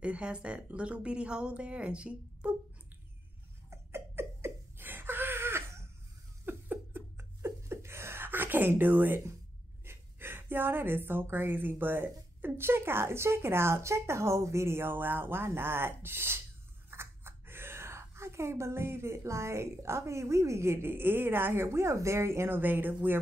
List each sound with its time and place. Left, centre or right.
0.0 s speech: centre
3.7 s laughter: right
9.8 s speech: right